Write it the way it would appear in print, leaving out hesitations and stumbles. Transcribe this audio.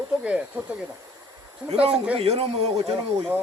저쪽에는. 요놈 그게 요놈하고 저놈하고.